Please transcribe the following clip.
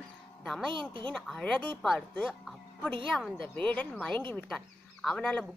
தமயந்தியின் அழகை பார்த்து அப்படியே அந்த வேடன் மயங்கி விட்டான். அவனால.